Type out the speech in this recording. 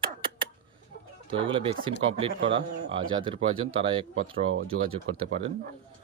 তো এগুলো vaccine complete করা, আর যাদের প্রয়োজন তারা একমাত্র যোগাযোগ করতে পারেন।